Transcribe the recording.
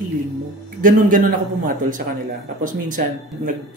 Feeling mo. Ganon-ganon ako pumatol sa kanila. Tapos minsan, nag